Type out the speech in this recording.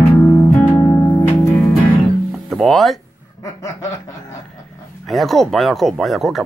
Te boy. Aya ko, aya ko, aya ko.